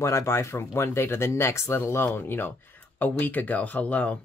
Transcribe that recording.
What I buy from one day to the next, let alone, you know, a week ago. Hello.